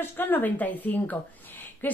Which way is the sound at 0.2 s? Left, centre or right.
Left.